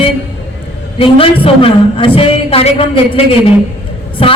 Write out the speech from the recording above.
रिंगण सोहळा असे कार्यक्रम घेतले गेले.